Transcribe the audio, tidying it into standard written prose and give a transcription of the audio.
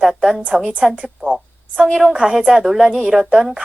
받았던 정의찬 특보, 성희롱 가해자 논란이 일었던.